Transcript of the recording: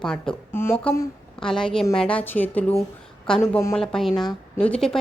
Part ముఖం, అలాగే మెడ, చేతులు, కనుబొమ్మల పైన, నుదుటిపై.